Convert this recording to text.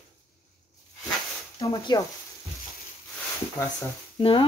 Toma aqui, ó. Maçã. Não.